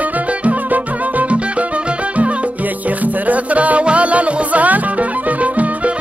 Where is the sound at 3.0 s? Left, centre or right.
Right.